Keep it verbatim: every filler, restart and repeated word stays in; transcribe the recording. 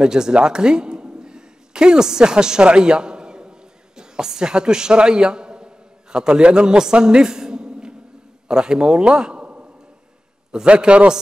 المجاز العقلي. كاين الصحة الشرعية، الصحة الشرعية خاطر لأن المصنف رحمه الله ذكر.